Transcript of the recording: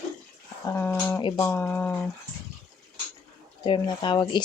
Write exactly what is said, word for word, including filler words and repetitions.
Ang ibang term na tawag is.